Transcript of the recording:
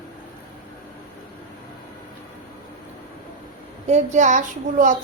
এর যে আঁশগুলো আছে।